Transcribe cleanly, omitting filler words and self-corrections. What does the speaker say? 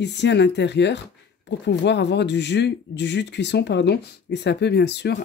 ici à l'intérieur pour pouvoir avoir du jus de cuisson, pardon, et ça peut bien sûr